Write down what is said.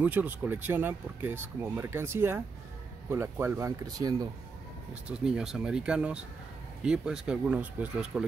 Muchos los coleccionan porque es como mercancía con la cual van creciendo estos niños americanos, y pues que algunos pues los coleccionan.